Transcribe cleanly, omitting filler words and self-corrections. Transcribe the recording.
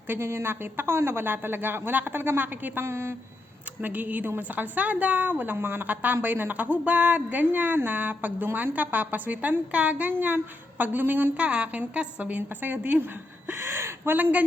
Ganyan yung nakita ko na wala ka talaga makikitang nagiinuman sa kalsada, walang mga nakatambay na nakahubad, ganyan, na pag dumaan ka, papaswitan ka, ganyan. Pag lumingon ka, akin ka, sabihin pa sa'yo, di ba? Walang ganyan.